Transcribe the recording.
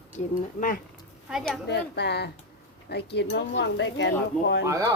กินมา พระจะ เลือกตา ไปกินมะม่วงด้วยกันทุกคน ไปแล้ว